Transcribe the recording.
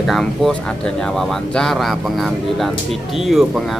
Kampus adanya wawancara, pengambilan video,